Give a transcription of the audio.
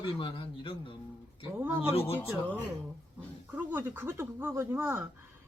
비만 한 1억 넘게? 한 1억 5천. 어마어마하겠죠. 그리고 이제 그것도 그거거니와.